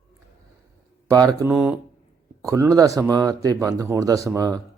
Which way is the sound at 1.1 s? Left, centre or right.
Centre.